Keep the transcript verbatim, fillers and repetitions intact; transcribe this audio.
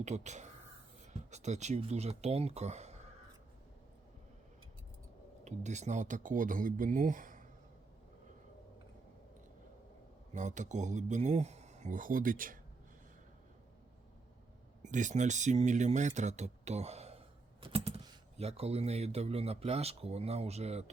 Тут от сточив дуже тонко. Тут десь на отаку от глибину. На отаку глибину виходить десь нуль цілих сім десятих міліметра. Тобто я коли нею давлю на пляшку, вона вже.